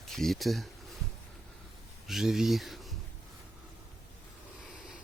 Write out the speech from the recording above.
Квіти живі.